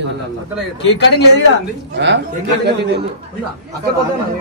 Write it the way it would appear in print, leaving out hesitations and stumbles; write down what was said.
Cake cutting లేదు.